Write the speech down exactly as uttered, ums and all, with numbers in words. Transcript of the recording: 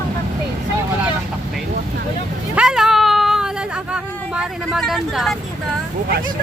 Wala nang cocktail. Hello! Ang aking kumare na maganda. Bukas.